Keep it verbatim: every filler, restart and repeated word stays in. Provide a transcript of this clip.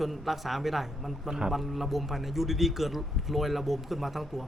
จนรักษาไม่ได้ มันมัน ครับ มันระบมภายในอยู่ดีๆเกิดรอยระบมขึ้นมาทั้งตัว